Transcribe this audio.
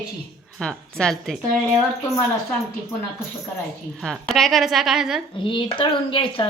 हा, चालते. तळल्यावर तुम्हाला सांगते पुन्हा कसं करायची. हा, काय करायचं काय ह्याचं? ही तळून घ्यायचं.